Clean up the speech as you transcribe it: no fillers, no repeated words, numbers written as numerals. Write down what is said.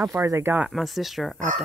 How far they got, my sister, I think.